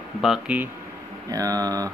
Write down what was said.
बाकी।